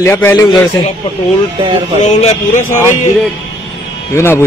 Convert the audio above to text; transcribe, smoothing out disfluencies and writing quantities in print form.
लिया पहले उधर से। पेट्रोल टायर पेट्रोल है पूरा सारा ही। ना।